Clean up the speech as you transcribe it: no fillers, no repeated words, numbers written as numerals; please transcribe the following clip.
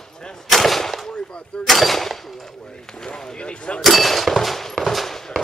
I worry about 30 people that way. You need something.